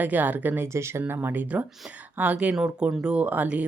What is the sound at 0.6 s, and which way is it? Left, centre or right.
Speech, right.